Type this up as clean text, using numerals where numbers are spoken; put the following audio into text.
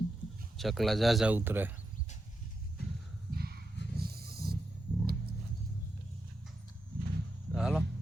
ચકલા ઝાઝા ઉતરે. હાલો.